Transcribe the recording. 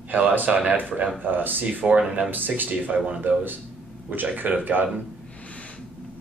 Hell, I saw an ad for C4 and an M60 if I wanted those, which I could have gotten.